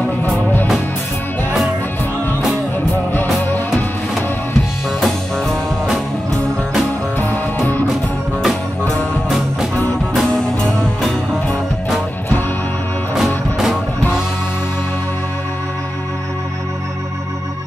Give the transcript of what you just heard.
Coming home. I'm coming home.